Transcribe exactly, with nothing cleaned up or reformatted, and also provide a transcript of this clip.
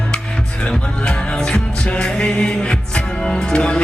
เธอมาแล้วทั้งใจ ทั้งตัว.